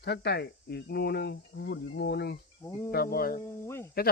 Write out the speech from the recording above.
ทางใต้อีกหมู่หนึ่งพูดอีกหมู่หนึ่ง โอ้ ตาบอย ย เขาเจ